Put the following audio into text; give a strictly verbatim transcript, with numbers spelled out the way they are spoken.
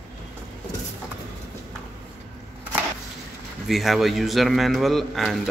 We have a user manual and